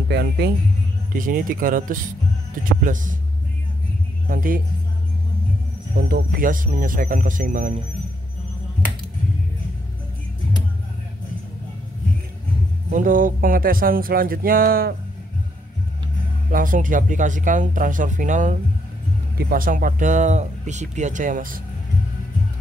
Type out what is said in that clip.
PNP, di sini 317. Nanti untuk bias menyesuaikan keseimbangannya. Untuk pengetesan selanjutnya langsung diaplikasikan transistor final, dipasang pada PCB aja ya mas.